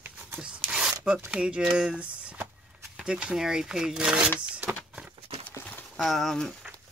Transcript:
Just book pages, dictionary pages.